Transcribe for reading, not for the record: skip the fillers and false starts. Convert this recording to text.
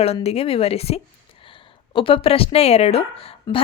ವಿವರಿಸಿ. ಉಪಪ್ರಶ್ನೆ 2.